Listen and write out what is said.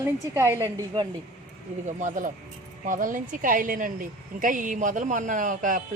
నుంచి కాయలండి. ఇగోండి, ఇదిగో మొదలు నుంచి కాయలేనండి. ఇంకా ఈ మొదలు మొన్న ఒక